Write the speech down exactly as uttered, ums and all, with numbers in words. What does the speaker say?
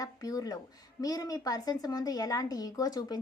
Pure love. మీరు మీ persons ముందు ఎలాంటి ఈగో చూపించ.